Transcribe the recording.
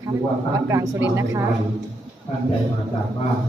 วัดกลางสุรินทร์นะคะ ตั้งใจมาจากบ้าน